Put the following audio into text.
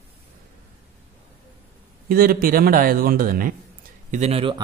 ഇതൊരു പിരമിഡ് ആയതുകൊണ്ട് തന്നെ ഇതിനൊരു